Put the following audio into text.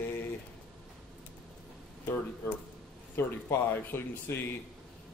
30 or 35. So you can see.